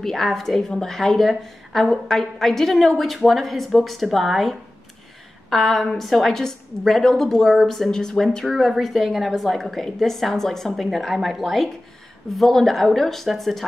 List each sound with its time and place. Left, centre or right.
0.0 s a woman's voice: centre